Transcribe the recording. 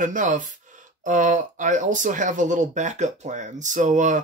Enough, I also have a little backup plan. So,